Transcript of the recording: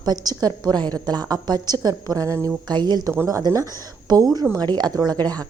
ಪಚ್ಚ ಕರ್ಪೂರ ಇರುತ್ತಲ್ಲ, ಆ ಪಚ್ಚ ಕರ್ಪೂರನ ನೀವು ಕೈಯಲ್ಲಿ ತೊಗೊಂಡು ಅದನ್ನು ಪೌಡ್ರ್ ಮಾಡಿ ಅದರೊಳಗಡೆ.